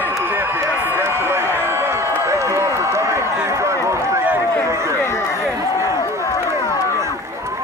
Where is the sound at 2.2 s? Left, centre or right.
Right.